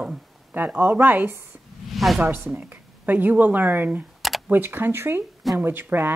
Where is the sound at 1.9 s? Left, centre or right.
Centre.